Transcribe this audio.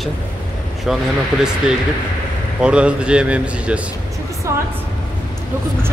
Şu an hemen Kulesi'ye gidip orada hızlıca yemeğimizi yiyeceğiz. Çünkü saat 9.30.